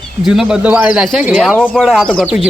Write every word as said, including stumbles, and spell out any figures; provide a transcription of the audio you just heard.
જૂનો બદલો વાળી નાખશે કે? વાળવો પડે, આ તો ગટુ.